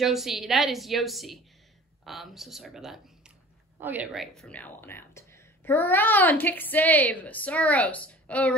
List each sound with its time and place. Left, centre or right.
0.0 s a woman's voice: centre